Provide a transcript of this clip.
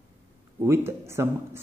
With some.